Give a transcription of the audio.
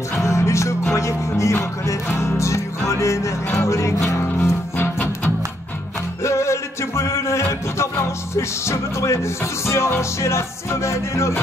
Et je croyais y reconnaître du René Mercolic. Elle était brune et pourtant blanche, ses cheveux tombaient sur ses hanches et la semaine et le